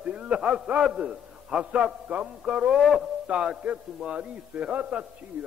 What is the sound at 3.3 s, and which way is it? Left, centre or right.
A man's voice, centre.